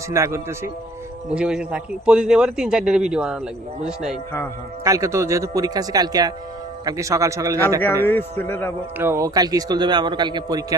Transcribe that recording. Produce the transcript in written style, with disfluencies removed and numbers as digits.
না করতেছি, বসে বসে থাকি। প্রতিদিন এবারে 3-4 ভিডিও বানানো লাগবে, বুঝিস নাই? হ্যাঁ হ্যাঁ। কালকে তো যেহেতু পরীক্ষা আছে, কালকে কালকে সকাল সকাল কালকে আমি স্কুলে যাবো। ও কালকে স্কুল যাবে, আমারও কালকে পরীক্ষা।